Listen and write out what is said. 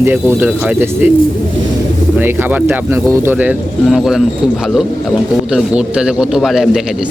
দিয়ে কবুতরের খাওয়াইতেছি। মানে এই খাবারটা আপনার কবুতরের মনে করেন খুব ভালো, এবং কবুতরের গোড়টা যে কতবারে আমি দেখাইতেছি।